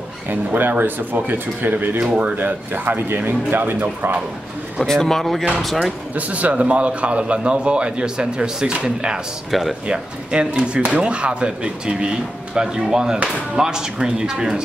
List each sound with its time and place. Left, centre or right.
0.3 s speech: right
2.0 s speech: right
2.3 s speech: right
4.8 s speech: centre
6.1 s a man's voice: right
9.5 s speech: centre
9.8 s a man's voice: right